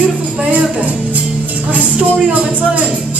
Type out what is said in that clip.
Beautiful baobab. It's got a story of its own.